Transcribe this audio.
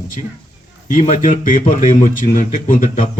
ఈ మధ్యన పేపర్లో ఏమొచ్చిందంటే కొంత డబ్బు.